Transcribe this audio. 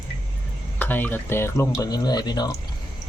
ไข่ก็แตกลงไปเรื่อยๆ พี่น้อง